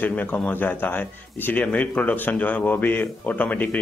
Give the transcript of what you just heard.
में कम हो जाता है, इसलिए मिल्क प्रोडक्शन जो है वो भी ऑटोमेटिकली।